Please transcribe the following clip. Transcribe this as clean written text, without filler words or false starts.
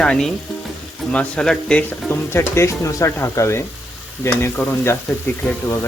आणि मसाला टेस्ट तुमच्या टेस्टनुसार टाकावे, जेणेकरून जास्त तिखट वगैरे.